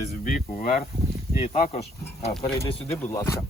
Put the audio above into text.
В бік, вверх. І також перейди сюди, будь ласка.